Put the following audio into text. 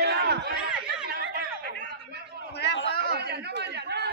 Juega, juego.